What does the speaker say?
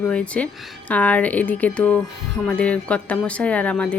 রয়েছে। আর এদিকে তো আমাদের কর্তামশাই আর আমাদের।